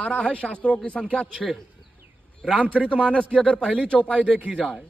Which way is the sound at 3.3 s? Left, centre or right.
Left.